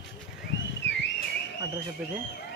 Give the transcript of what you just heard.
Address చెప్పేది.